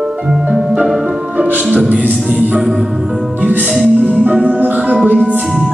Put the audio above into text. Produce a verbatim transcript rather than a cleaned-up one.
Что без нее не в силах обойтись.